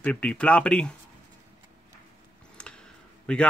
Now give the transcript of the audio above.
Flippity floppity. We got